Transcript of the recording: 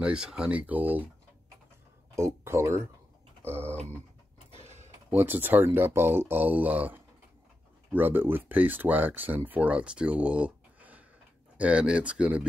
Nice honey gold oak color. Once it's hardened up, I'll rub it with paste wax and 4-aught steel wool, and it's going to